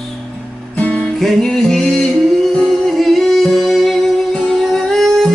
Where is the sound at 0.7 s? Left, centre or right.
Left.